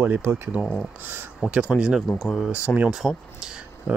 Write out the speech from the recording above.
à l'époque en 99, donc 100 millions de francs.